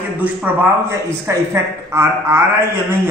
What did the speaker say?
के दुष्प्रभाव या इसका इफेक्ट आ रहा है या नहीं।